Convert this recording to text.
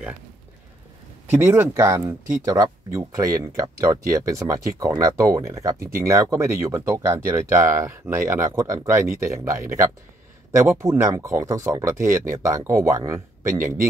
อ ทีนี้เรื่องการที่จะรับยูเครนกับจอร์เจียเป็นสมาชิกของนาโต้เนี่ยนะครับจริงๆแล้วก็ไม่ได้อยู่บนโต๊ะการเจรจาในอนาคตอันใกล้นี้แต่อย่างใดนะครับ แต่ว่าผู้นำของทั้งสองประเทศเนี่ยต่างก็หวังเป็นอย่างยิ่ง